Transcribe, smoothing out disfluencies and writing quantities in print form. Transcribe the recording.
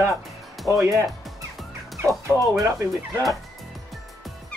That. Oh yeah. Oh, we're happy with that.